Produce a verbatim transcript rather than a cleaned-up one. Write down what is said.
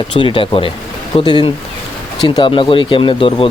চুরিটা করে। প্রতিদিন চিন্তা ভাবনা করি কেমনে ধরবো।